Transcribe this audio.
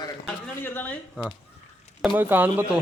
ആ, നമ്മൾ കാണുമ്പോൾ.